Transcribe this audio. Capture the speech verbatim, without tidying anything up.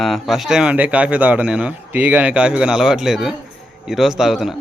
First time అండి coffee తాగడం నేను. టీ కానీ కాఫీ కానీ అలవాట్లేదు, ఈరోజు తాగుతున్నా.